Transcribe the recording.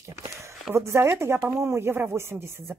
Вот за это я, по-моему, евро 80 заплатила.